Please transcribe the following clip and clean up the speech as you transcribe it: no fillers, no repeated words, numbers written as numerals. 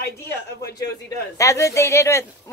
Idea of what Josie does. That's what they did with.